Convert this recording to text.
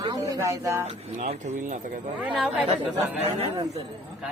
नाव ठेवील ना आता काय. नाव काय?